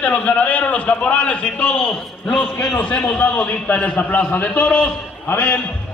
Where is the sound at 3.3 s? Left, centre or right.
Left.